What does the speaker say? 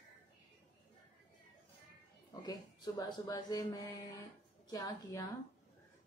Okay, सुबह सुबह से मैं क्या किया।